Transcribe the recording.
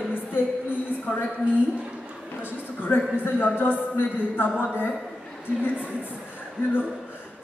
Mistake, please correct me. Because she used to correct me, say you have just made a taboo there, delete it.